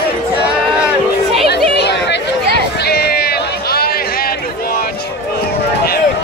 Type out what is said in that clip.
And I had to watch forever.